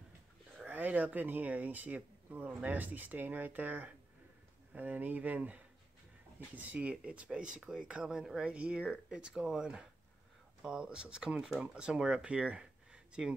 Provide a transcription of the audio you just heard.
Right up in here, you can see a little nasty stain right there. And then even you can see it, it's basically coming right here. It's going all, so it's coming from somewhere up here. It's even